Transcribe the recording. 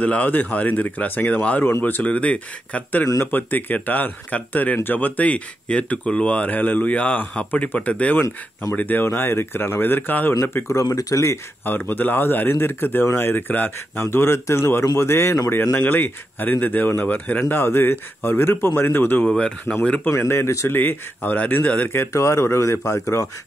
முதலாவது அறிந்திருக்கிறார். சங்கீதம் 6:9 சொல்கிறது, கர்த்தர் விண்ணப்பத்தை கேட்டார், கர்த்தர் என் ஜெபத்தை ஏற்றுக்கொள்வார். ஹல்லேலூயா. அப்படிப்பட்ட தேவன் நம்முடைய தேவனாய் இருக்கிறார். நாம் எதற்காக விண்ணப்பிக்கிறோம் என்று சொல்லி அவர் முதலாவது அறிந்திருக்க தேவனாய் இருக்கிறார். நாம் தூரத்திலிருந்து வரும்போதே நம்முடைய எண்ணங்களை அறிந்த தேவன் அவர். இரண்டாவது, அவர் விருப்பம் அறிந்து உதவுபவர். நம் விருப்பம் என்ன என்று சொல்லி அவர் அறிந்து அதற்கேற்றவாறு உதவுவதை பார்க்கிறோம்.